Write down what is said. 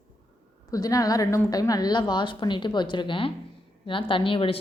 புதினா நல்லா 2-3 டைம் நல்லா வாஷ் பண்ணிவிட்டு இப்போ வச்சுருக்கேன். இதெல்லாம் தண்ணியை வடித்து.